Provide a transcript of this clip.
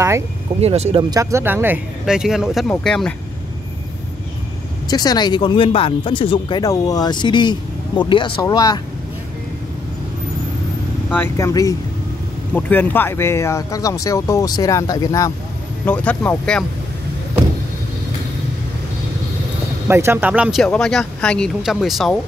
Lái cũng như là sự đầm chắc rất đáng nể. Đây chính là nội thất màu kem này. Chiếc xe này thì còn nguyên bản, vẫn sử dụng cái đầu CD, một đĩa 6 loa. Đây, Camry, một huyền thoại về các dòng xe ô tô sedan tại Việt Nam. Nội thất màu kem. 785 triệu các bác nhá, 2016.